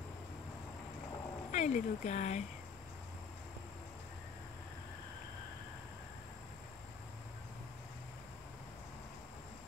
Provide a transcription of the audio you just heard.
Hi, little guy.